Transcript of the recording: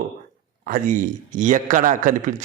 అది ఎక్కడా కనిపించ.